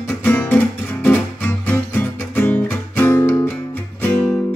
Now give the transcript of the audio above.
(no speech)